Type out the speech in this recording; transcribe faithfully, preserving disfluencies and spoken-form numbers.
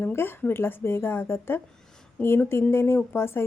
ನಿಮಗೆ weight loss ಬೇಗ ಆಗುತ್ತೆ. ಏನು ತಿಂದೇನೆ ಉಪವಾಸ.